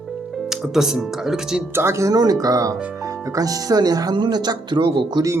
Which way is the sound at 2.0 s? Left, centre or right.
Right.